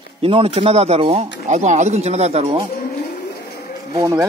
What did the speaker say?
இன்னொன்று சின்னதாக தருவோம், அதுக்கும் சின்னதாக தருவோம். இப்போ ஒன்று.